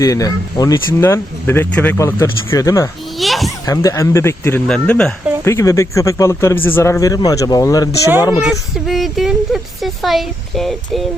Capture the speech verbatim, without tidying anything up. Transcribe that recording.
Onun içinden bebek köpek balıkları çıkıyor, değil mi? Yes. Hem de en bebeklerinden, değil mi? Evet. Peki bebek köpek balıkları bize zarar verir mi acaba? Onların dişi var mıdır? Vermez, büyüdüğünde bize sahiplendiğim.